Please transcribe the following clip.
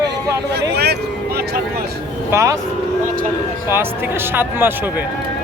আনুমানিক 5 থেকে 7 মাস হবে।